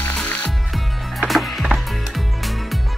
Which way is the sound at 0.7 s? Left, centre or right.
Centre.